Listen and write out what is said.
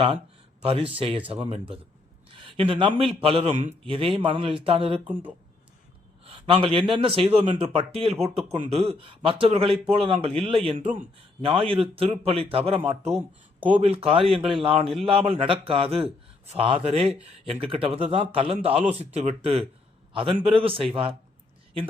தான் பரிசேய ஜெபம் என்பது. இன்று நம்மில் பலரும் இதே மனநிலையில் தான் இருக்கின்றோம். நாங்கள் என்னென்ன செய்தோம் என்று பட்டியல் போட்டுக்கொண்டு மற்றவர்களைப் போல நாங்கள் இல்லை என்றும், ஞாயிறு திருப்பலி தவற மாட்டோம், கோவில் காரியங்களில் நான் இல்லாமல் நடக்காது, ஃபாதரே எங்ககிட்ட வந்து தான் கலந்து ஆலோசித்து விட்டு அதன் பிறகு செய்வார். இந்த